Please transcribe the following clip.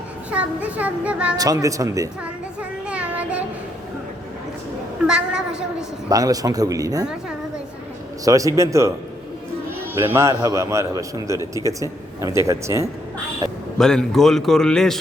শব্দে শব্দে বাংলা, ছন্দে ছন্দে, ছন্দে ছন্দে আমাদের বাংলা ভাষাগুলি শেখায়, বাংলা সংখ্যাগুলি না? বাংলা সংখ্যাগুলি শেখায়। সবাই শিখবেন তো? বলে মার হাবা, মার হাবা, সুন্দর। ঠিক আছে, আমি দেখাচ্ছি। হ্যাঁ, বলেন গোল করলে।